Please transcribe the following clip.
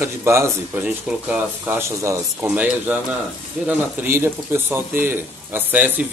De base para a gente colocar as caixas das colmeias já beirando a trilha para o pessoal ter acesso e